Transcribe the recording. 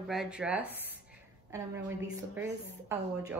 Red dress, and I'm gonna wear these slippers.